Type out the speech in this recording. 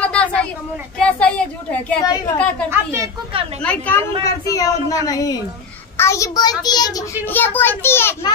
बता सही क्या सही है झूठ है, क्या क्या करती है? काम नहीं, काम करती है उतना नहीं। और ये बोलती है।